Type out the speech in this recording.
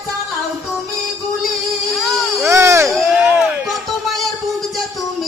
চালাও তুমি গুলি, কত মায়ের বুক যে তুমি।